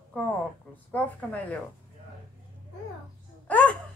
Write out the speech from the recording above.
Com óculos. Qual fica melhor? Não.